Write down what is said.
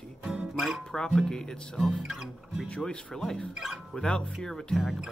Might propagate itself and rejoice for life, without fear of attack.